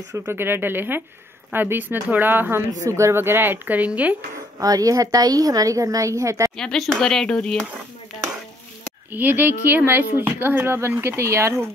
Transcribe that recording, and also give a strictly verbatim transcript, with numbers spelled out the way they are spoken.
Fruit वगैरह डले हैं। अभी इसमें थोड़ा हम शुगर वगैरह ऐड करेंगे। और ये है ताई, हमारे घर में आई है ताई। यहाँ पे शुगर ऐड हो रही है। ये देखिए हमारे सूजी का हलवा बन के तैयार हो।